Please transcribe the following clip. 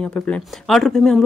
यहाँ पे प्लान। 8 रुपये में हम।